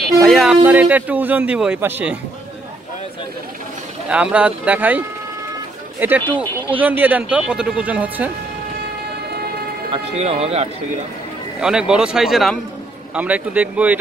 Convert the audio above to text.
ভাইয়া আপনার এটা একটু ওজন দিব এই পাশে আমরা দেখাই, এটা একটু ওজন দিয়ে দেন তো কতটুকু ওজন হচ্ছে? 800 গ্রাম হবে, 800 গ্রাম। অনেক বড় সাইজের আম, আমরা একটু দেখবো।